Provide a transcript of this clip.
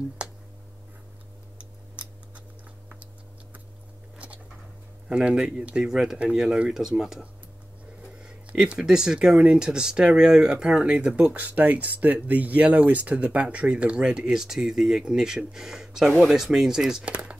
And then the red and yellow, it doesn't matter. If this is going into the stereo, apparently the book states that the yellow is to the battery, the red is to the ignition. So what this means is